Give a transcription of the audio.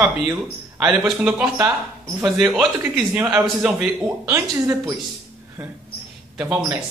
Cabelo. Aí depois quando eu cortar, eu vou fazer outro cliquezinho, aí vocês vão ver o antes e depois. Então vamos nessa.